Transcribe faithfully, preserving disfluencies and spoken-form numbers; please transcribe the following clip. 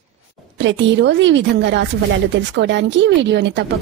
ప్రతిరోజు ఈ విధంగా రాశి ఫలాలు తెలుసుకోవడానికి వీడియోని తప్పకుండా.